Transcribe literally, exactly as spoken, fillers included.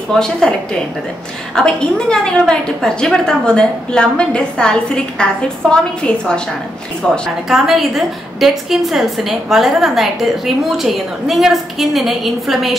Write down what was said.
Wash select ചെയ്യേണ്ടത്. അപ്പൊ ഇന്ന് ഞാൻ നിങ്ങളുമായിട്ട് പരിചയപ്പെടുത്താൻ പോകുന്നത് പ്ലമ്മിന്റെ salicylic acid foaming face wash ആണ്. ഫേസ് വാഷ് ആണ് കാരണം ഇത് ഡെഡ് സ്കിൻ സെൽസിനെ വളരെ നന്നായിട്ട് റിമൂവ് ചെയ്യുന്നു. നിങ്ങളുടെ സ്കിന്നിന് ഇൻഫ്ലമേഷൻ.